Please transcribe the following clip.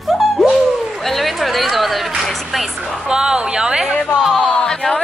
엘리베이터를 내리자마자 이렇게 식당이 있습니다. Wow, 야외? 대박. 야외.